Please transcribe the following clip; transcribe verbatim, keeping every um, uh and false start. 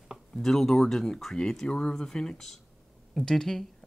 Diddledore didn't create the Order of the Phoenix? Did he?